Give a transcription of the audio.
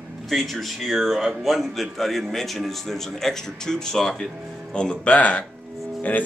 Features here, one that I didn't mention is there's an extra tube socket on the back, and if